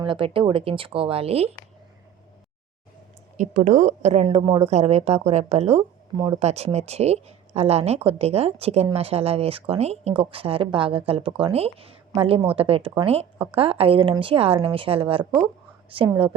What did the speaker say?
పెట్టి ఉడికించుకోవాలి. ఇప్పుడు 2-3 కరివేపాకు రెబ్బలు, 3 పచ్చిమిర్చి, అలానే కొద్దిగా చికెన్ మసాలా వేసుకొని ఇంకొకసారి బాగా కలుపుకొని మళ్ళీ మూత పెట్టుకొని ఒక 5 నుంచి 6 నిమిషాల వరకు సిమ్లో.